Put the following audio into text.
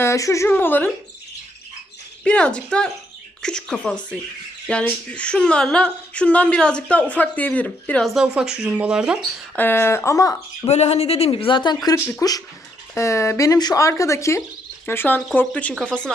Şu jumboların birazcık da küçük kafalısı. Yani şunlarla şundan birazcık daha ufak diyebilirim. Biraz daha ufak şu jumbolardan. Ama böyle hani dediğim gibi zaten kırık bir kuş. Benim şu arkadaki, yani şu an korktuğu için kafasını